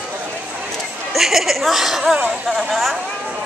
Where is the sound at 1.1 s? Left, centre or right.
Centre.